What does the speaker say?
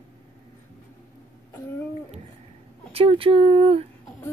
Choo choo.